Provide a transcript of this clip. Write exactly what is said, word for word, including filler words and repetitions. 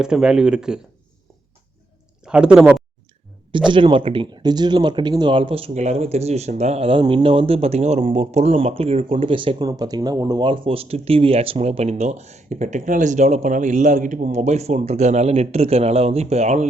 Life time value இருக்குது. அடுத்து நம்ம digital marketing. Digital marketing வந்து ஆல்மோஸ்ட் உங்கள் எல்லாருமே தெரிஞ்ச விஷயம் தான். அதாவது முன்ன வந்து பார்த்திங்கன்னா ஒரு பொருளை மக்களுக்கு கொண்டு போய் சேர்க்கணும்னு பார்த்தீங்கன்னா ஒன்று வால் post, TV ads மூலம் பண்ணியிருந்தோம். இப்போ டெக்னாலஜி டெவலப் பண்ணாலும் எல்லாருக்கிட்டையும் இப்போ மொபைல் ஃபோன் இருக்கிறதுனால, நெட் இருக்கிறதுனால வந்து இப்போ ஆன்லைன்.